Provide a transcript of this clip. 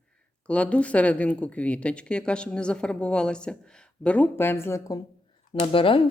Кладу серединку квіточки, яка щоб не зафарбувалася, беру пензликом, набираю.